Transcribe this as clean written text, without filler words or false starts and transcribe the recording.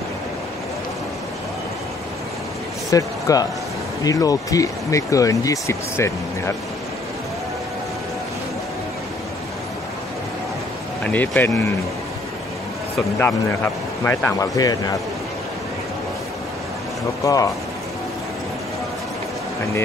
เซกะนิโรคิไม่เกิน20 เซนนะครับ อันนี้เป็น สนดำนะครับไม้ต่างประเภทนะครับ แล้วก็ อันนี้